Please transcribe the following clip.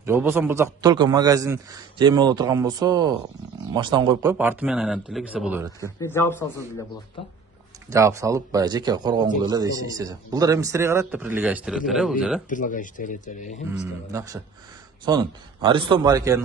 Же болбосо бул жак только магазин же эме боло турган болсо, машинаны коюп коюп, арты менен айланып деле кирсе боло берет экен. Жаап салса деле болот да. Жаап салып, баягы жеке коргон кылып эле иштесе. Булдар эми силерге карайт да, прилегающий территория бул жер, э? Прилегающий территория. Жакшы. Сонун. Аристон бар экен.